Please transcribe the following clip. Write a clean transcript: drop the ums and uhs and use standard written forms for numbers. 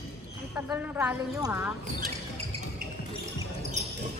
Ang tagal ng rally nyo, ha?